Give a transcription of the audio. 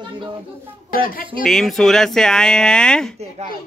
Team सूरत से आए हैं।